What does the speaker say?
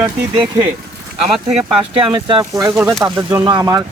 ভিডিওটি দেখে আমার থেকে 5টি আমের চারা ক্রয় করবে তাদের জন্য আমার।